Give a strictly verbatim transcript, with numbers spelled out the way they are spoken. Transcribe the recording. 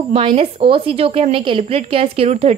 Minus O सी जो कि हमने कैलकुलेट किया स्क्वायर रूट।